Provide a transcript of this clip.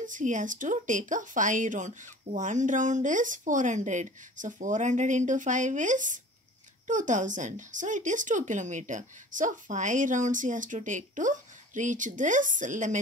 He has to take a 5 round. One round is 400. So 400 into 5 is 2000. So it is 2 kilometer. So 5 rounds he has to take to reach this.